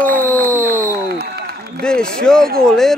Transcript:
Deixou o goleiro.